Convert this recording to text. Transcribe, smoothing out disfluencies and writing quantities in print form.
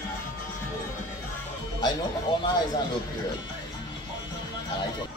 I know all my highs and low period. And I talk.